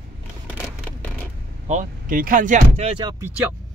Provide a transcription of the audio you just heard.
好，给你看一下，这个叫比较。